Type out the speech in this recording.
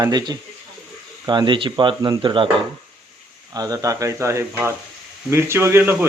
कांद्याची पात नंतर टाकायची. आता टाकायचा आहे भात. मिरची वगैरे नको.